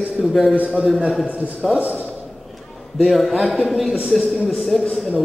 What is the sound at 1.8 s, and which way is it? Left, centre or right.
Speech, right.